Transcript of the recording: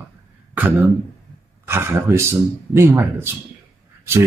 可能它还会生另外的肿瘤。所以。